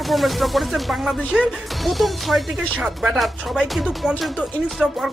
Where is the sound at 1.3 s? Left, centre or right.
Right.